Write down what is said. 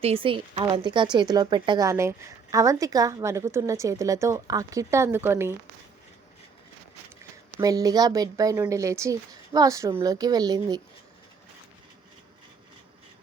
తీసి అవంతిక చేతిలో పెట్టగానే అవంతిక వణుకుతున్న చేతులతో ఆ కిట్ అందుకొని మెల్లిగా బెడ్పై నుండి లేచి వాష్రూమ్లోకి వెళ్ళింది.